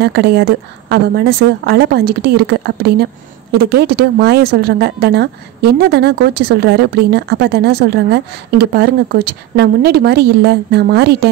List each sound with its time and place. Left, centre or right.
0.0 s a woman's voice: right